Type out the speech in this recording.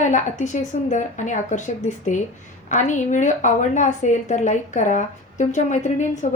अतिशय सुंदर आणि आकर्षक दिसते. आणि व्हिडिओ आवडला असेल तर लाईक करा, तुमच्या मैत्रिणींसोबत.